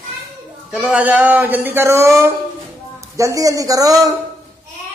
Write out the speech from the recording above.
चलो आ जाओ, जल्दी करो, जल्दी जल्दी करो।